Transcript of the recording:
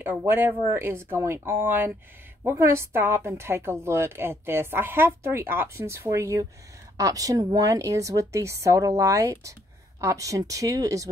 Or whatever is going on. We're going to stop and take a look at this. I have three options for you. Option one is with the sodalite. Option two is